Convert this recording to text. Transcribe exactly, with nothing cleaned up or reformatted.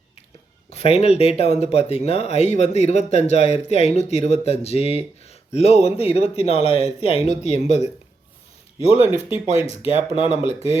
Final data வந்து பார்த்தீங்கன்னா high வந்து இருபத்தஞ்சாயிரத்தி ஐநூற்றி இருபத்தஞ்சி, லோ வந்து இருபத்தி நாலாயிரத்தி ஐநூற்றி எண்பது. எவ்வளோ நிஃப்டி பாயிண்ட்ஸ் கேப்னா நம்மளுக்கு?